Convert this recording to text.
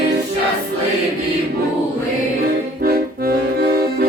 Щасливі були.